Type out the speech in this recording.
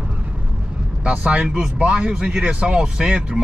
Tá saindo dos bairros em direção ao centro.